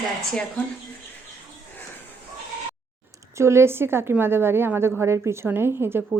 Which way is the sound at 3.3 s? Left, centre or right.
Right.